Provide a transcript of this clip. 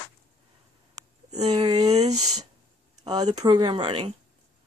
There is the program running.